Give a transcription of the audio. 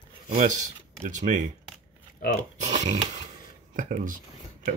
Unless it's me. Oh. That was.